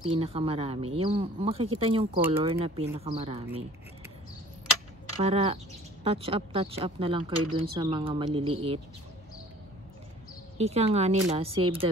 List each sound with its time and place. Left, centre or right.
0.0 s speech: centre
5.2 s speech: centre
10.6 s speech: centre